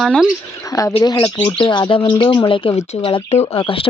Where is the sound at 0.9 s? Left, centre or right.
Left.